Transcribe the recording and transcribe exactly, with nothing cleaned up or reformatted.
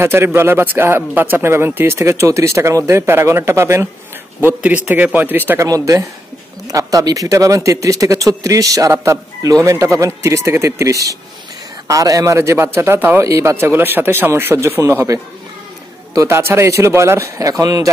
হ্যাচারির broiler বাচ্চা বাচ্চা আপনি পাবেন তিরিশ থেকে চৌত্রিশ টাকার মধ্যে, প্যারাগনেরটা পাবেন বত্রিশ থেকে পঁয়ত্রিশ টাকার মধ্যে, আফতাব ইফিটা পাবেন তেত্রিশ থেকে ছত্রিশ, আর আফতাব লোহমেনটা পাবেন তিরিশ থেকে তেত্রিশ। আর এম আর যে বাচ্চাটা, তাও এই বাচ্চাগুলোর সাথে সামঞ্জস্যপূর্ণ হবে। তো তাছাড়া এই ছিল ব্রয়লার। এখন।